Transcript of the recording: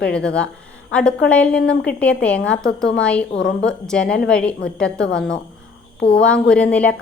എഴുതുക. അടുക്കളയിൽ നിന്നും കിട്ടിയ തേങ്ങാത്തൊത്തുമായി ഉറുമ്പ് ജനൽ വഴി മുറ്റത്തു വന്നു. പൂവാങ്കുരുന്നില.